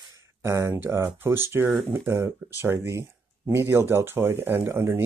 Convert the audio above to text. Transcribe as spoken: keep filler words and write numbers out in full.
and uh, posterior, uh, sorry, the medial deltoid, and underneath.